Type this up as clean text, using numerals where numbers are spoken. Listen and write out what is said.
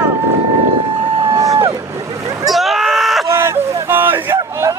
Ah!